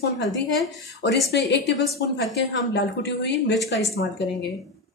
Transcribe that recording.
हल्दी है और इसमें 1 टेबलस्पून भर के हम लाल कुटी हुई मिर्च का इस्तेमाल करेंगे।